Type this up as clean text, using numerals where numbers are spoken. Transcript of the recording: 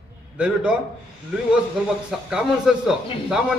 ದಯವಿಟ್ಟು ನೀವು ಸ್ವಲ್ಪ ಕಾಮನ್ ಸೆನ್ಸ್, ಸಾಮಾನ್ಯ.